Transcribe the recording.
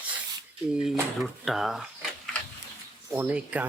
এই রোডটা অনেক।